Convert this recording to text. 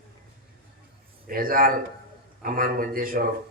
ভেজাল আমার মধ্যে সব।